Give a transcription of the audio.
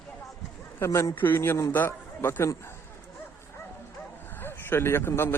Hemen köyün yanında bakın, şöyle yakından da.